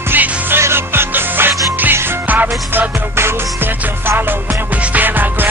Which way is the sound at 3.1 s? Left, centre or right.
Right.